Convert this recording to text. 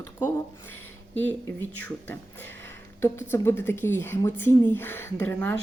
І відчути. Тобто це буде такий емоційний дренаж.